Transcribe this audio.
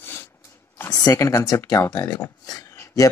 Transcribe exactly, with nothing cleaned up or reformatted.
Second concept क्या होता है, देखो। यह।